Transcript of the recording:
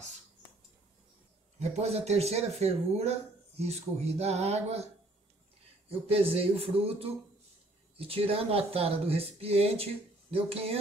Depois da terceira fervura e escorrida a água, eu pesei o fruto e, tirando a tara do recipiente, deu